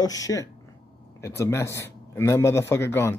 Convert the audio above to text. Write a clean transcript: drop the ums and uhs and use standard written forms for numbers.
Oh shit. It's a mess. And that motherfucker gone.